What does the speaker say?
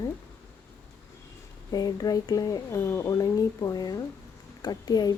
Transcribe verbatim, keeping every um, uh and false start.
Hair dry clay ഉണങ്ങിപ്പോയ, കട്ടിയായി.